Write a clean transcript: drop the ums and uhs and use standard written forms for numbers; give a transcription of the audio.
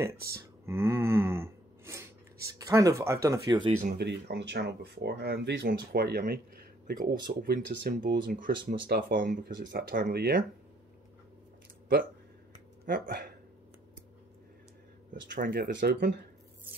It's kind of, I've done a few of these on the video on the channel before, and these ones are quite yummy. They got all sort of winter symbols and Christmas stuff on because it's that time of the year. But yep, let's try and get this open.